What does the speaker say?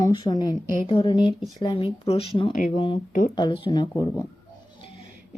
অংশ নেন? এই ধরনের ইসলামিক প্রশ্ন এবং উত্তর আলোচনা করব।